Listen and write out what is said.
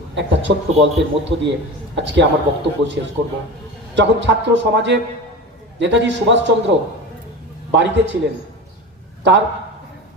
একটা ছোট্ট গল্পের মধ্য দিয়ে আজকে আমার বক্তব্য শেষ করব। যখন ছাত্র সমাজে নেতাজি সুভাষচন্দ্র বাড়িতে ছিলেন, তার